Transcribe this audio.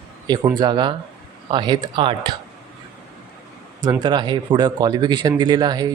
एकूण जागा आहेत आठ. नंतर आहे पुढं क्वालिफिकेशन दिलेलं आहे.